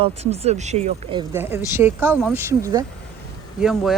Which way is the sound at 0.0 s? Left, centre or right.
Centre.